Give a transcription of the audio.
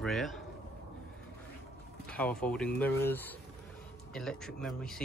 Rear, power folding mirrors, electric memory seat.